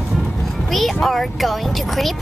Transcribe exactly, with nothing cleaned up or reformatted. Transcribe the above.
We are going to Corny.